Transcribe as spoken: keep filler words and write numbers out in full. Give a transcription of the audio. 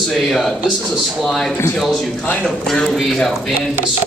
A, uh, this is a slide that tells you kind of where we have been historically.